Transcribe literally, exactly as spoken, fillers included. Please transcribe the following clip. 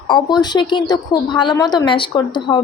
অবশ্যই কিন্তু খুব ভালো মতো ম্যাশ করতে হবে।